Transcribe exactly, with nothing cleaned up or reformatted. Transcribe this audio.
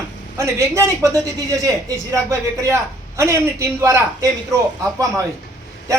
અને વૈજ્ઞાનિક પદ્ધતિથી જે છે એ ચિરાગભાઈ વેકરિયા અને એમની ટીમ દ્વારા એ મિત્રો આપવામાં આવે છે. ત્યારે.